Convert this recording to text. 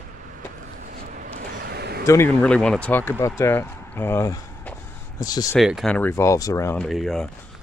Don't even really want to talk about that. Let's just say it kind of revolves around a